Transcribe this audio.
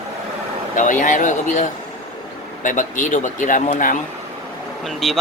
แต่ว่าย้ายด้วยก็พี่เออ ไปบักกี้ดูบักกี้รามโมน้ำ มันดี